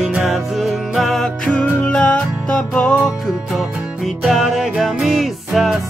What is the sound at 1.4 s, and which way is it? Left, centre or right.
Music, left.